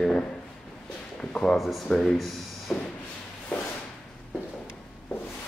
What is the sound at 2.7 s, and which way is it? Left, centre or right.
Speech, centre.